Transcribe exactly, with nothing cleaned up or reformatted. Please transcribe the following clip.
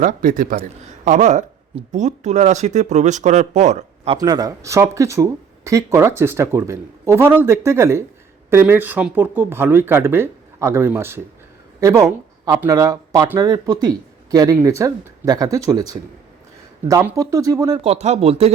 পেতে পারেন। আবার বুধ তুলা রাশিতে প্রবেশ করার পর আপনারা সব কিছু ঠিক করার চেষ্টা করবেন। ওভারঅল দেখতে গেলে প্রেমের সম্পর্ক ভালোই কাটবে আগামী মাসে এবং আপনারা পার্টনারের প্রতি কেয়ারিং নেচার দেখাতে চলেছেন। দাম্পত্য জীবনের কথা বলতে।